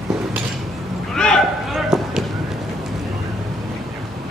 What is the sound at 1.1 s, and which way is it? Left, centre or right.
Basketball bounce, centre.